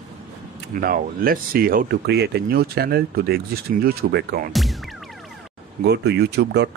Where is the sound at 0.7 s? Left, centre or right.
Right.